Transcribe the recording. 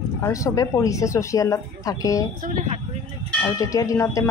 আৰু চবে পঢ়িছে, ছ'চিয়েলত থাকে। আৰু তেতিয়াৰ দিনতে।